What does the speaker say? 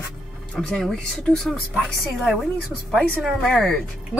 I'm saying we should do something spicy. Like, we need some spice in our marriage.